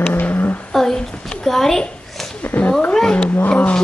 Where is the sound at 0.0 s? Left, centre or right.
Left.